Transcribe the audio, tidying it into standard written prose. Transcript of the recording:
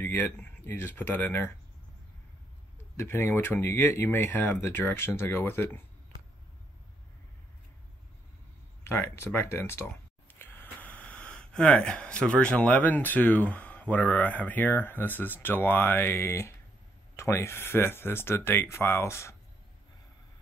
You get, you just put that in there. Depending on which one you get, you may have the directions that go with it. Alright, so back to install. Alright, so version 11 to whatever I have here. This is July 25th is the date files.